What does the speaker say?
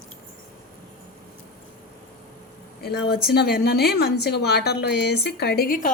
ఇలా వచ్చిన వెన్నని మంచిగా వాటర్లో వేసి కడిగి.